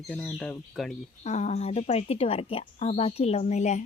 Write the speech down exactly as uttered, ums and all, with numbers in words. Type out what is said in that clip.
കാണിക്കും. ആ, അത് പഴുത്തിട്ട് പറിക്കാം. ആ ബാക്കിയുള്ള ഒന്നില്ലേ.